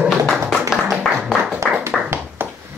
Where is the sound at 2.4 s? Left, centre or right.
Right.